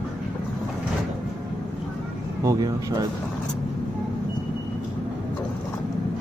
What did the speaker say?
हो गया शायद।